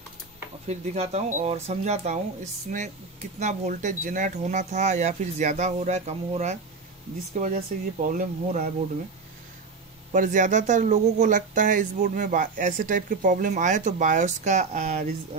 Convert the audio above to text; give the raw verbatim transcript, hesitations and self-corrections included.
और फिर दिखाता हूँ और समझाता हूँ इसमें कितना वोल्टेज जनरेट होना था या फिर ज़्यादा हो रहा है, कम हो रहा है, जिसकी वजह से ये प्रॉब्लम हो रहा है बोर्ड में। पर ज़्यादातर लोगों को लगता है इस बोर्ड में ऐसे टाइप के प्रॉब्लम आए तो बायोस का।